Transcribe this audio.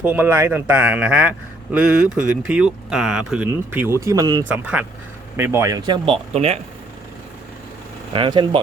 พวงมาลัยต่างๆนะฮะหรือผืนผิวที่มันสัมผัสบ่อยๆอย่างเช่นเบาะตรงเนี้ย นะเช่นเบาะ